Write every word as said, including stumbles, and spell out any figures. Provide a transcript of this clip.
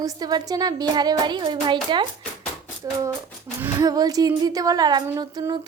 বুঝতে পারছে না, বিহারে বাড়ি ওই ভাইটার। তো বলছি হিন্দিতে বলো, আর আমি নতুন নতুন।